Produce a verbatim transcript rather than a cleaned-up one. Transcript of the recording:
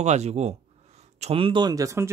가지고 좀 더 이제 손질.